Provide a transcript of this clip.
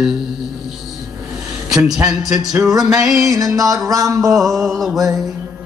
Contented to remain and not ramble away.